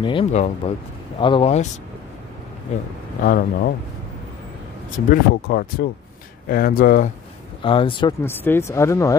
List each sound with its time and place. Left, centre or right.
0.0 s speech: left
3.2 s speech: left
4.9 s speech: left
7.6 s speech: left
8.2 s speech: centre